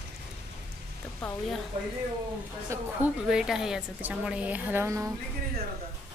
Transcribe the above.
तर पाहूया. तर खूप वेट आहे याचं, त्याच्यामुळे हे हलवणं.